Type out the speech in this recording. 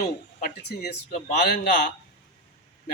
పట్టించిన చేస్తున్న భాగంగా.